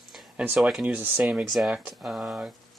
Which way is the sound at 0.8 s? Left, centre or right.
Right.